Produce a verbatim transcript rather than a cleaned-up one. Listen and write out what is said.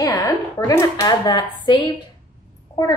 And we're gonna add that saved quarter